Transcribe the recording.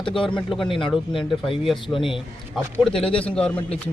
గవర్నమెంట్లో కూడా నేను అడుగుతుంది అంటే 5 ఇయర్స్లోని అప్పుడు తెలుగుదేశం గవర్నమెంట్లో ఇచ్చిన.